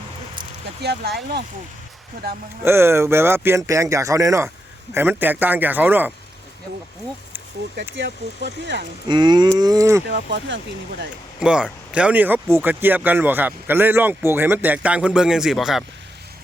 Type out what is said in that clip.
กระเจี๊ยบหลายลองปลูกถั่วดำเมือง เออ แบบว่าเปลี่ยนแปลงจากเขาแน่เนาะให้มันแตกต่างจากเขาเนาะ ปลูกกระเจี๊ยบปลูกปอเทือง อืม แต่ว่าปอเทืองปีนี้บ่ได้ บ่แถวนี้เขาปลูกกระเจี๊ยบกันบ่ครับ ก็เลยลองปลูกให้มันแตกต่างคนเบิ่งจังซี่บ่ครับ